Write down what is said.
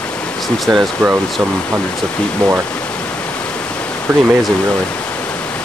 Since then it's grown some hundreds of feet more. Pretty amazing, really.